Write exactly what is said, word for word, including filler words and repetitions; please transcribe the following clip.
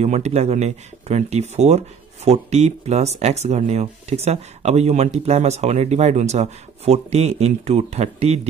यो मल्टिप्लाई गर्ने twenty four forty plus x गर्ने हो, ठिक छ। अब यो मल्टिप्लाईमा छ भने डिभाइड हुन्छ, forty into thirty.